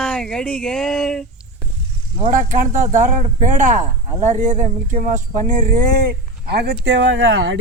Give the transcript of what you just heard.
ಗಡಿಗೆ. ನೋಡಕ್ ಕಾಣ್ತಾವ ಧಾರವಾಡ ಪೇಡ ಅಲ್ಲ ರೀ, ಇದು ಮಿಲ್ಕಿ ಮಾಸ್ ಪನ್ನೀರ್ ರೀ. ಆಗುತ್ತೆ ಇವಾಗ.